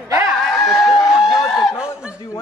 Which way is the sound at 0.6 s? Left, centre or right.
Centre.